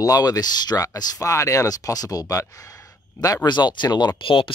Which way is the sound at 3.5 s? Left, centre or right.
Left.